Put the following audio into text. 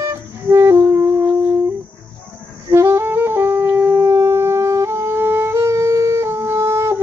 (no speech)